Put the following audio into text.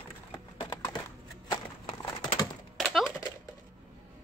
Oh.